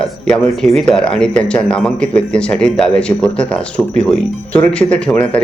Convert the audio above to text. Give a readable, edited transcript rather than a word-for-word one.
यामुळे ठेवीदार आणि त्यांच्या नामांकित व्यक्तींसाठी दाव्याची पूर्तता सोपी होईल. सुरक्षित ठेवण्यात आलेल्या.